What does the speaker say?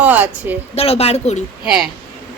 আছে। দাঁড়াও বার করি। হ্যাঁ।